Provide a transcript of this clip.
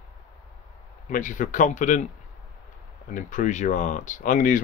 Makes you feel confident and improves your art. I'm going to use